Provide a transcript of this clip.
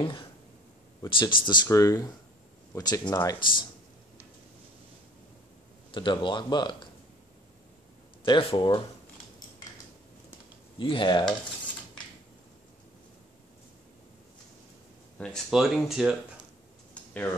Which hits the screw, which ignites the Double Aught Buck. Therefore, you have an exploding tip arrow.